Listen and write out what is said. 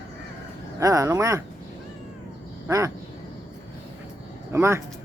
เออลงมา มา ลงมา